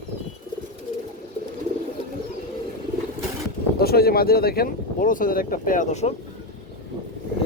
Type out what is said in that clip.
দর্শক, এই যে মাদিরা দেখেন, বড় সাইজের একটা পেয়ার দর্শক।